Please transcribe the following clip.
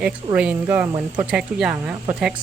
X-Rain ก็เหมือน protect ทุกอย่างนะ protect.